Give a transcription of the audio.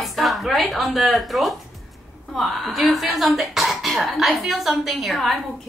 Stuck right on the throat? Wow. Do you feel something? I feel something here. No, I'm okay.